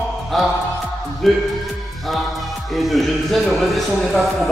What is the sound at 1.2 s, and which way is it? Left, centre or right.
Speech, centre.